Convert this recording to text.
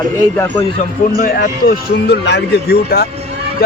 আর এই দেখো যে সম্পূর্ণ এত সুন্দর লাগছে ভিউটা।